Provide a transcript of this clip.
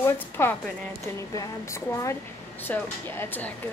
What's poppin', Anthony Babb Squad? So, yeah, it's a heck of